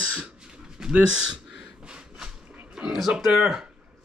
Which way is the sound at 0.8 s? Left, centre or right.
Centre.